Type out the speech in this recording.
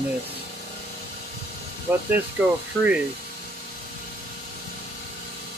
This. Let this go free.